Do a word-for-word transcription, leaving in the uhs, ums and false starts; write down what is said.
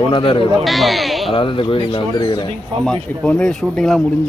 தான் இருக்கிறோம். அதனால இந்த கோயிலுக்கு நான் வந்திருக்கிறேன். ஆமாம், இப்போ வந்து ஷூட்டிங்லாம் முடிஞ்சு.